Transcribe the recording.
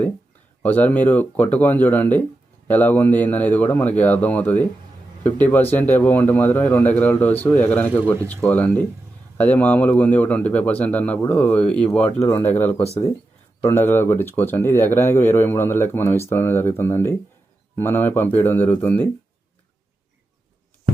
ఒకసారి మీరు కొట్టుకొని చూడండి, ఎలాగుంది ఏందనేది కూడా మనకి అర్థమవుతుంది. 50% ఎబోవ్ ఉంటే మాత్రం 2 ఎకరాల డోసు ఎకరానికి కొట్టించుకోవాలండి. అదే మామూలుగా ఉంది ఒక 25% అన్నప్పుడు ఈ బాటిల్ 2 ఎకరాలకు వస్తుంది, 2 ఎకరాలు కొట్టించుకోవచ్చు అండి. ఇది ఎకరానికి 2300 లెక్క మనం ఇస్తాం జరుగుతుందండి. మనమే పంపించడం జరుగుతుంది.